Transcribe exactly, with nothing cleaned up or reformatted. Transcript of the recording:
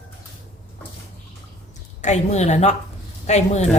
ใกล้มือแล้วเนาะใกล้มือแล้ว